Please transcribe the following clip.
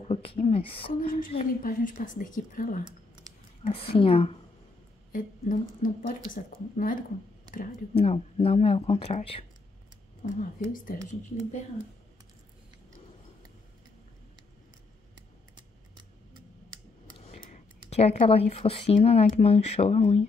Aqui, mas... Quando a gente vai limpar, a gente passa daqui pra lá. Assim, ó. É, não, não pode passar com... Não é do contrário? Não, não é o contrário. Vamos lá, viu, Esther? A gente limpa errado. Que é aquela rifocina, né, que manchou a unha.